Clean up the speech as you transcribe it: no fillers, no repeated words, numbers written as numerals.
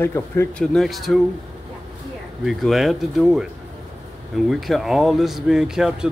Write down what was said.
Take a picture next to, be glad to do it. And we can, all this is being captured.